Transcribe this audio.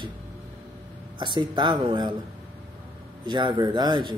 Aceitavam ela. Já a verdade